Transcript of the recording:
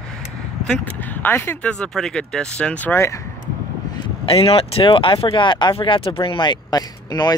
I think this is a pretty good distance, right? And you know what, too? I forgot to bring my, like, noise.